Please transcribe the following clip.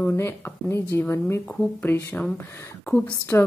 उन्होंने अपने जीवन में खूब परिश्रम, खूब स्ट्रगल।